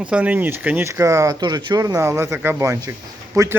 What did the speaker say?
Це не нічка. Нічка теж чорна, але це кабанчик.